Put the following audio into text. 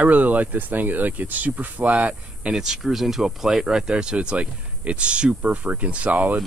I really like this thing. Like, it's super flat and it screws into a plate right there, so it's like, it's super freaking solid.